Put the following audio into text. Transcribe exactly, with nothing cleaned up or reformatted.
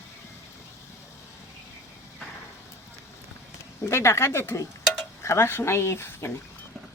দে ডাকা দে তুই, খাবার সময় কেন।